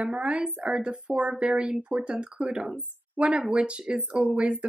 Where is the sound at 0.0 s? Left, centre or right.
Right.